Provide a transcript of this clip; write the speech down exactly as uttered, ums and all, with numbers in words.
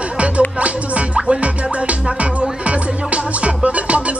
They don't like to see when you gather in a crowd. They say you cause trouble from you.